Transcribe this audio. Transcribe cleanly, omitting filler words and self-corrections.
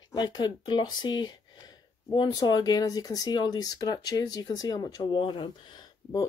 Like a glossy one. So again, as you can see, all these scratches, you can see how much I wore them. But